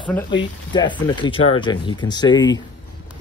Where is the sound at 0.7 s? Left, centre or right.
Centre.